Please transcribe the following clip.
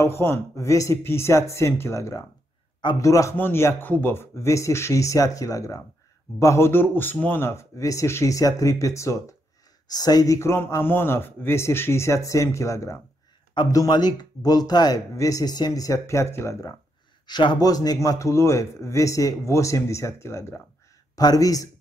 Хон в весе 57 килограмм, Абдурахмон Якубов в весе 60 килограмм, Баҳодур Усмонов в весе 63 500, Саидикром Амонов в весе 67 килограмм, Абдумалик Болтаев в весе 75 килограмм, Шахбоз Негматуллоев в весе 80 килограмм, Парвиз.